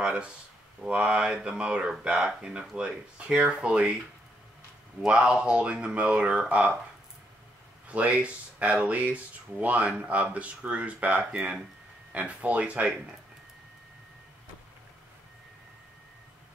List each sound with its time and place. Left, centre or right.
0.0 s a sound: right
0.8 s speech: right
5.0 s speech: right
7.9 s speech: right